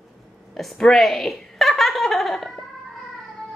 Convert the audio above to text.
A spray.